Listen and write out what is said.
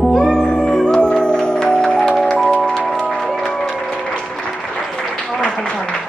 아, 감사합니다.